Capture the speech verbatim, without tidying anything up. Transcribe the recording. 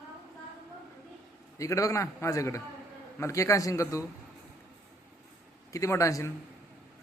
इकडे बघ ना माझ्याकडं. मला केक आणशील का तू? किती मोठा आणशील?